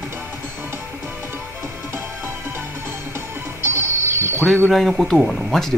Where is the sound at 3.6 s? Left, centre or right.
Right.